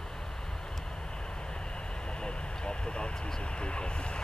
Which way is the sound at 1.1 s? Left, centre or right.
Left.